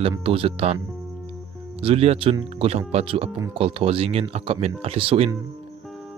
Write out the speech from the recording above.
Lam to jutan. Julia chun gollhangpa chu apum kol tho jingin akap in alhisoh in.